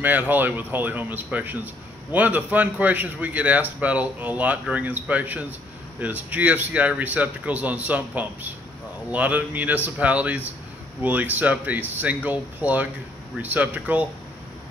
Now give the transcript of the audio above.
Matt Hawley with Hawley Home Inspections. One of the fun questions we get asked about a lot during inspections is GFCI receptacles on sump pumps. A lot of municipalities will accept a single plug receptacle.